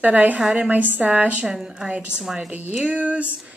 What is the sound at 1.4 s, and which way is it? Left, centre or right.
Speech, centre.